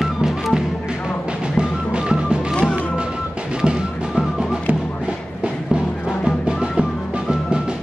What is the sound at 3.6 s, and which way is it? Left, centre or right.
Music, centre.